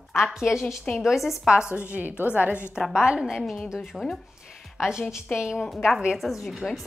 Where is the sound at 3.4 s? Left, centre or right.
Centre.